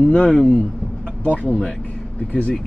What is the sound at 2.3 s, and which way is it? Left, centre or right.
Speech, left.